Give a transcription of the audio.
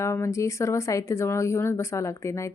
म्हणजे सर्व साहित्य जवळ घेऊनच बसावं लागते, नाही.